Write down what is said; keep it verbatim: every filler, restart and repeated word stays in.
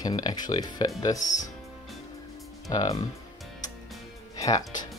Can actually fit this um, hat.